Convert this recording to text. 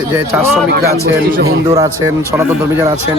যে চা শ্রমিকরা আছেন, হিন্দুরা আছেন, সনাতন ধর্মী যারা আছেন।